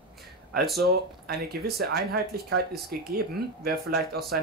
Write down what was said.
Also eine gewisse Einheitlichkeit ist gegeben. Wer vielleicht aus seiner